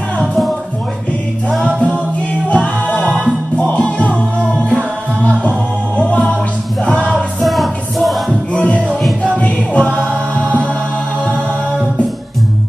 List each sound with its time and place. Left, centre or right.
0.2 s music: centre
2.5 s music: left
6.0 s music: left
7.4 s music: centre
9.8 s music: centre